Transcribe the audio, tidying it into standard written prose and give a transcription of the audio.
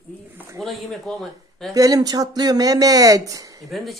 Kolay yemek o ama. He? Belim çatlıyor Mehmet. Ben de.